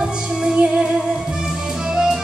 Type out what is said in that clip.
Mnie.